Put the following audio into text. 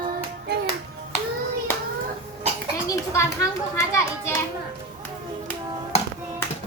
생일 축하 한국 하자 이제.